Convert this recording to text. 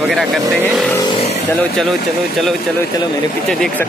वगैरह करते हैं। चलो चलो चलो चलो चलो चलो, मेरे पीछे देख सकते।